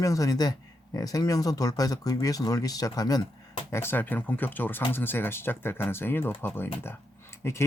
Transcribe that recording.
생명선인데 생명선 돌파해서 그 위에서 놀기 시작하면 XRP는 본격적으로 상승세가 시작될 가능성이 높아 보입니다.